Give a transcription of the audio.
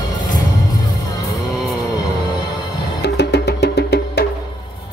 Ooh.